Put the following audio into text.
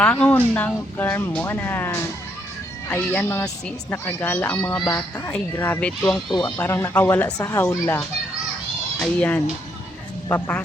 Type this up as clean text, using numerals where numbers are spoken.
Ng Carmona. Ayan mga sis, nakagala ang mga bata. Ay grabe, tuwang-tuwa, parang nakawala sa hawla. Ayan, papasok.